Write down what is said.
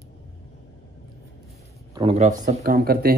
Chronograph सब काम करते हैं।